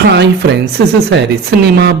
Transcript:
Hi friends, this is Hari cinema.